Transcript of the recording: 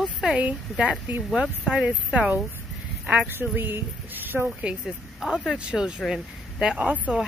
Say that the website itself actually showcases other children that also